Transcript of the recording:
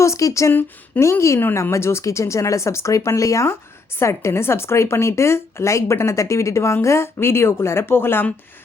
Jose kitchen. நீங்கள் இன்னும் நம்ம ஜோஸ் கிச்சன் சேனலை சப்ஸ்கிரைப் பண்ணலையா? சட்டுன்னு சப்ஸ்கிரைப் பண்ணிவிட்டு லைக் பட்டனை தட்டி விட்டுட்டு வாங்க, வீடியோக்குள்ளார போகலாம்.